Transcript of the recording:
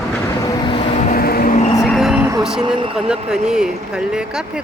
지금 보시는 건너편이 별내 카페.